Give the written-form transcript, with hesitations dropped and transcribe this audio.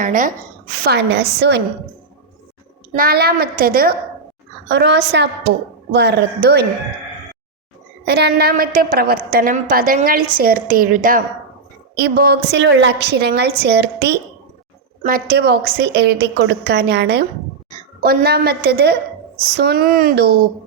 ആണ് ഫനസുൻ. നാലാമത്തത് റോസാപ്പൂ, വർദുൻ. രണ്ടാമത്തെ പ്രവർത്തനം പദങ്ങൾ ചേർത്ത് എഴുതാം. ഈ ബോക്സിലുള്ള അക്ഷരങ്ങൾ ചേർത്തി മറ്റേ ബോക്സിൽ എഴുതി കൊടുക്കാനാണ്. ഒന്നാമത്തത് സുന്ദൂഖ്.